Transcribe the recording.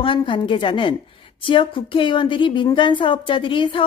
한 관계자는 지역 국회의원들이 민간 사업자들이